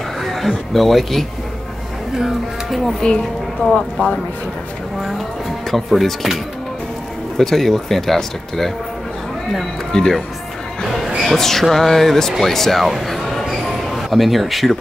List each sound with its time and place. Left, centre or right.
0.2 s speech: centre
3.0 s speech: left
5.9 s speech: centre
11.3 s speech: centre
13.0 s a sound: centre